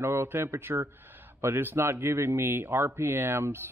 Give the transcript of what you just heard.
Oil temperature, but it's not giving me RPMs.